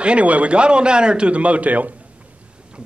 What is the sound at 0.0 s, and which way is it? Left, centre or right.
A man's voice, right.